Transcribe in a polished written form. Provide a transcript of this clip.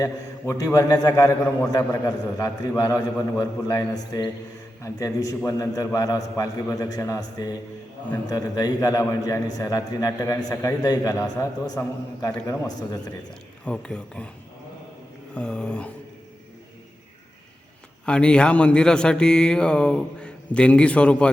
ओटी भरण्याचा कार्यक्रम मोठ्या प्रकारचा, रात्री 12 वाजेपर्यंत भरपूर लाईन असते आणि त्या दिवशी पण नंतर 12 वाजता पालखी प्रदक्षिणा असते. नंतर दहीकाला म्हणजे आणि रात्री नाटक आणि सकाळी दहीकाला असा तो कार्यक्रम असतो जत्रेचा. Okay okay. आणि ह्या मंदिरासाठी देणगी स्वरूपात.